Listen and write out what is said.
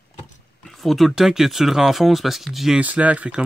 Faut tout le temps que tu le renfonces parce qu'il devient slack. Fait comme.